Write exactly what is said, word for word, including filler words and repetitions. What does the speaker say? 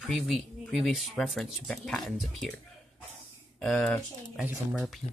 Previ- previous reference to patents appear. Uh, from European.